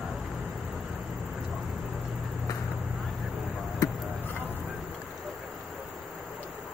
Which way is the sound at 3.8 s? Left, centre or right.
Left.